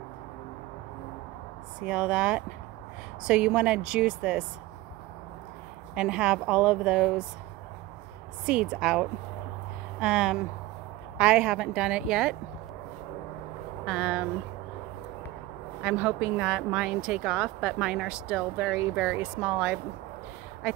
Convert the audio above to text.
See all that? So you want to juice this and have all of those seeds out. I haven't done it yet. I'm hoping that mine take off, but mine are still very, very small. I